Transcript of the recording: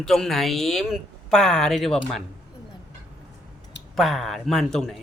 ตรงไหน มันปลาได้เรียกว่ามัน ปลา มันตรงไหน